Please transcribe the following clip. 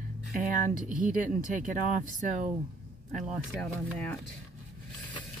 And he didn't take it off, so I lost out on that.